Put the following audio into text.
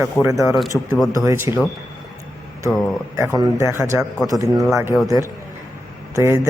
করে দেওয়ারও চুক্তিবদ্ধ হয়েছিল। তো এখন দেখা যাক কতদিন লাগে ওদের। তো এই।